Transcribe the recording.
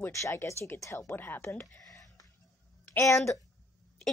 Which I guess you could tell what happened. And it